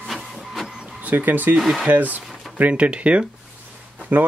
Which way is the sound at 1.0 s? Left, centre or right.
Right.